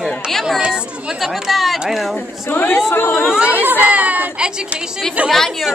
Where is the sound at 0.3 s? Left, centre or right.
Centre.